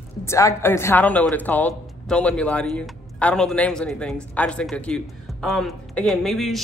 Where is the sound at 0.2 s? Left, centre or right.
Centre.